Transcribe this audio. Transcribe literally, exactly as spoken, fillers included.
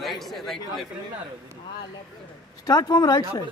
Right से right to left. Start from right side.